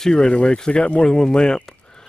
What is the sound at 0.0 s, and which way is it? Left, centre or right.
Speech, centre.